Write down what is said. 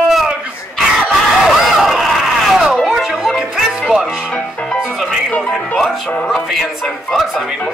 Well, would you look at this bunch? This is a mean-looking bunch of ruffians and thugs. I mean, look.